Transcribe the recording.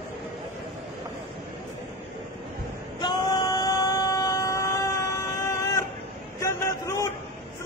Guard! General salute!